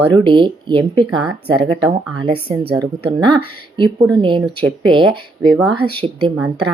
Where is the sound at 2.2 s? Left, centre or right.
Right.